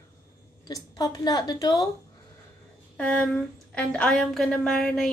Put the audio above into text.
Just popping out the door. And I am gonna marinate.